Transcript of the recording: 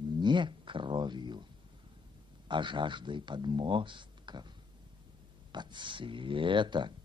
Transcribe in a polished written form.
Не кровью, а жаждой подмостков, подсветок.